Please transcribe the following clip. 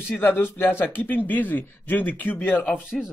See that those players are keeping busy during the QBL off-season.